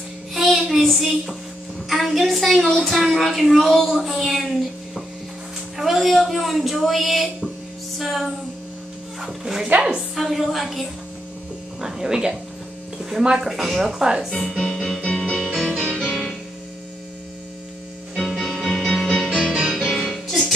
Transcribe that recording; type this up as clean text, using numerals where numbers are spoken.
Hey, Aunt Missy. I'm gonna sing old time rock and roll, and I really hope you'll enjoy it. So here it goes. I hope you like it. All right, here we go. Keep your microphone real close. Just